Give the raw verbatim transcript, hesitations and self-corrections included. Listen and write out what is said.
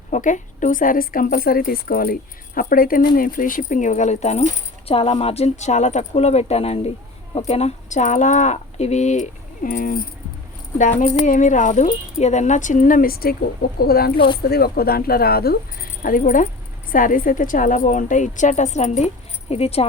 Okay, two saris compulsory తీసుకోవాలి. అప్పుడైతేనే నేను free shipping ఇవ్వగలుగుతాను. చాలా మార్జిన్ చాలా తక్కువలో పెట్టానండి, ఓకేనా? చాలా ఇవి డ్యామేజ్ ఏమీ రాదు. ఏదన్నా చిన్న మిస్టేక్ ఒక్కొక్క దాంట్లో వస్తుంది, ఒక్కో దాంట్లో రాదు. అది కూడా శారీస్ అయితే చాలా బాగుంటాయి. ఇచ్చా టసర్ అండి ఇది. చాలా.